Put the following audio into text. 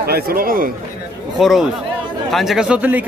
Qaysi ulog'i bu? Buxoro. Qanchaga sotildi?